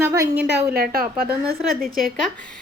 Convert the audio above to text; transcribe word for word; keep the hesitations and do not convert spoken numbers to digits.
ഭംഗി ഉണ്ടാവില്ല കേട്ടോ. അപ്പോൾ അതൊന്ന് ശ്രദ്ധിച്ചേക്കാം.